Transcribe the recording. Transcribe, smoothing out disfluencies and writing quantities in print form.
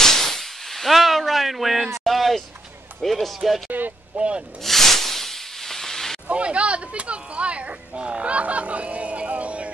Oh, Ryan wins. Guys, we have a schedule. 1. Oh my god, the thing's on fire.